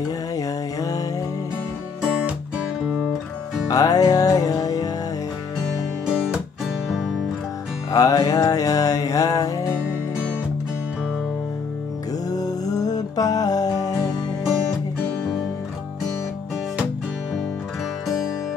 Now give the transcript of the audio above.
I, I, I, I, I, I, I, I, goodbye.